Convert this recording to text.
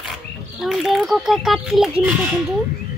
ଆମ ଦେବ କକା କାଟିଲା କେମିତି ଦେଖନ୍ତୁ।